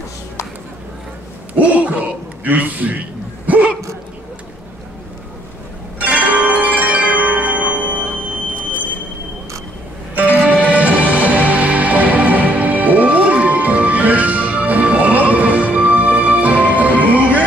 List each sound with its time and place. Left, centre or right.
1.5 s a sound: right
5.9 s zither: right
10.1 s music: right